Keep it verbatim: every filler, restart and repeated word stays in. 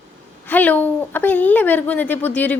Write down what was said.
hello, അപ്പോൾ എല്ലാവർക്കും ഇന്നത്തെ പുതിയൊരു